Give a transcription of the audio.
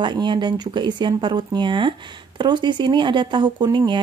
Dan juga isian perutnya. Terus di sini ada tahu kuning ya.